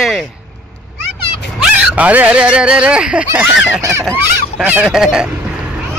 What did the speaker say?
अरे अरे अरे अरे अरे।